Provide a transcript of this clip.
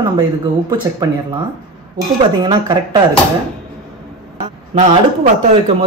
நம்ம இதுக்கு உப்பு செக் பண்ணிடலாம். உப்பு பார்த்தீங்கன்னா கரெக்டாக இருக்குது. நான் அடுப்பு பற்ற வைக்கும் போது.